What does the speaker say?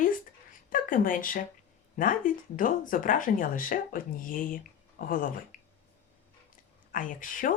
Ріст, так і менше, навіть до зображення лише однієї голови. А якщо